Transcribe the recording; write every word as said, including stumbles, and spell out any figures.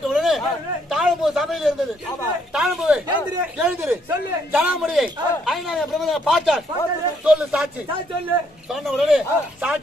உடனே தாழம்பூ சபையில் இருந்தது. தாழம்பூவை எழுந்திரு, ஜனாமுடியை ஐநாய பிரமதா பார்த்தார். சொல்லு சாட்சி சொன்ன உடனே சாட்சி.